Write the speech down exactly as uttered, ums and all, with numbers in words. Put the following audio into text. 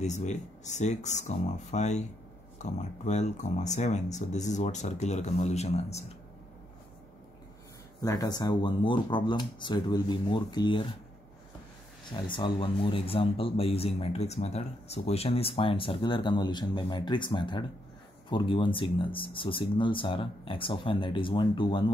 This way, six comma five comma twelve comma seven. So this is what circular convolution answer. Let us have one more problem, so it will be more clear. So I'll solve one more example by using matrix method. So question is find circular convolution by matrix method for given signals. So signals are x of n, that is one two one.